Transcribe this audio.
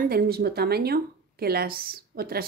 Del mismo tamaño que las otras.